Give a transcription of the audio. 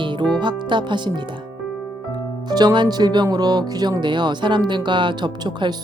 확답하십니다. 부정한 질병으로 규정되어 사람들과 접촉할 수